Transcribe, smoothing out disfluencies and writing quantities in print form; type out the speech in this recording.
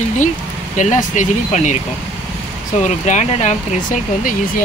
Building எல்லா ஸ்டேஜ்லேயும் பண்ணியிருக்கோம். So ஒரு branded amp result வந்து ஈஸியாக.